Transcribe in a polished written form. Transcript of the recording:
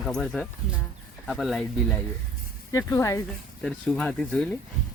ખબર છે? ના. આપણે લાઇટ બિલ આવ્યું. કેટલું આવ્યું છે? તારે શુભ હાથી જોઈ લે.